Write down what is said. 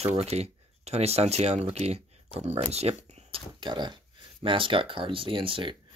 Rookie. Tony Santillan, rookie. Corbin Burnes. Yep. Got a mascot cards, the insert.